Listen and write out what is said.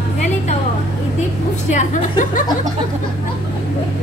Ganito, i-dip mo siya.